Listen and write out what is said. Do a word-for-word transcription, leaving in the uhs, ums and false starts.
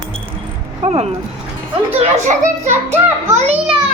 ও মাম্মা। আমি তোমার সাথে কথা বলি না।